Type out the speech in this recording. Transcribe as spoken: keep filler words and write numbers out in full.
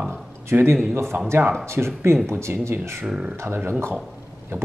呢，决定一个房价的，其实并不仅仅是它的人口，也不。